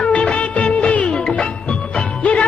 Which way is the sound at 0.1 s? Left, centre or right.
Left.